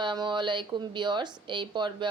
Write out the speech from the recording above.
আসসালামু আলাইকুম ভিউয়ার্স, এই পর্বে।